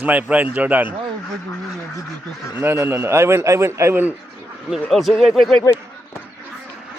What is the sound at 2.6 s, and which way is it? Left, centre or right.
A man's voice, right.